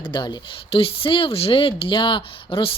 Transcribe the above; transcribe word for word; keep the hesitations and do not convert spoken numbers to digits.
Далі. Тобто це вже для рослин.